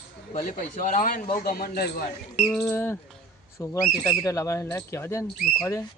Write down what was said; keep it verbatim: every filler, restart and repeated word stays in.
ભલે પૈસા વાળા હોય ને, બહુ ગમન નહીં હોય. છોકરાને ટેટા બેટા લાવવાના, એટલે કહેવા દે ને, લુખવા દે.